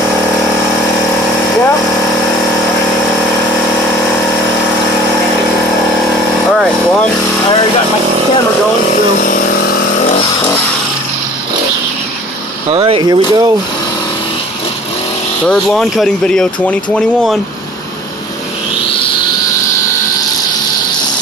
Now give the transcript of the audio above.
Yeah. All right, well, I already got my camera going, so. All right, here we go. Third lawn cutting video 2021.